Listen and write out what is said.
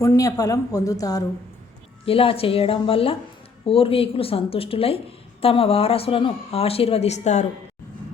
పుణ్యఫలం పొందుతారు. ఇలా చేయడం వల్ల పూర్వీకులు సంతుష్టులై తమ వారసులను ఆశీర్వదిస్తారు.